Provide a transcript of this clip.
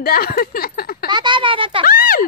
Down.